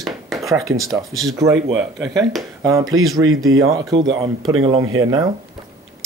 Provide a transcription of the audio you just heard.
Cracking stuff. This is great work, okay? Please read the article that I'm putting along here now.